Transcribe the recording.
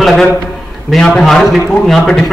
अगर मैं यहाँ पे हारिस लिखूं, यहाँ पे।